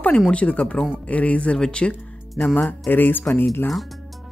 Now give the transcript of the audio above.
பண்ணி முடிச்சதுக்கப்புறம் எரேசர் வச்சு நம்ம எரேஸ் பண்ணிடலாம்.